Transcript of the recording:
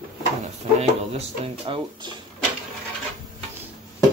Kind of finagle this thing out.